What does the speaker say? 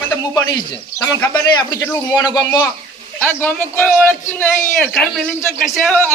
તો હું બનીશ. તમને ખબર નહીં આપણું કેટલું મોન ગામમાં. આ ગામમાં કોઈ ઓળખતું નહીં યાર. ઘર મેલીને તો કશે.